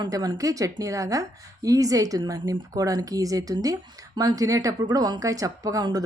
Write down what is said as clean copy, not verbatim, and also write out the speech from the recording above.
ఉంటే మనకి చట్నీలాగా ఈజీ అవుతుంది, మనకి నింపుకోవడానికి ఈజీ అవుతుంది. మనం తినేటప్పుడు కూడా వంకాయ చప్పగా ఉండదు.